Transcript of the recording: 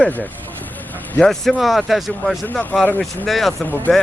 Edecek? Gelsin ateşin başında karın içinde yatsın bu bey.